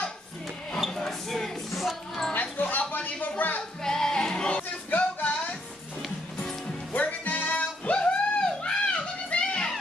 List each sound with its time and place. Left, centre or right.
0.8 s a sound: centre
1.7 s music: centre
2.5 s a sound: left
3.8 s music: centre
4.6 s music: left
6.9 s music: left